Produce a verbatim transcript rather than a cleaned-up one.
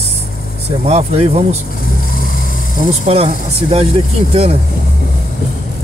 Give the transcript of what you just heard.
Semáforo aí, vamos, vamos para a cidade de Quintana.